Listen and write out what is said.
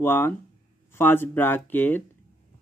1 first bracket.